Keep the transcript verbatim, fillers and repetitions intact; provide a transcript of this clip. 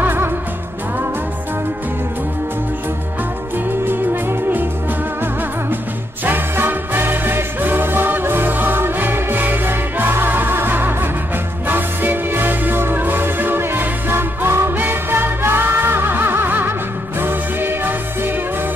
Dala sam ti ružu, a ti meni dan. Čekam te već dugo, dugo, ne vide dan. Nosim jednu ružu, ne znam kome da dam. Pružio si ruku.